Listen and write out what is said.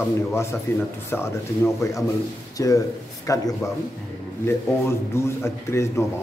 Xam ne waa Safinatu Saadata ñoo koy amal ca Scat Urbam les 11, 12 ak 13 novembre.